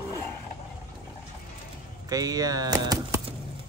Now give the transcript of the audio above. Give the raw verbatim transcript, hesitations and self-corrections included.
Cái uh,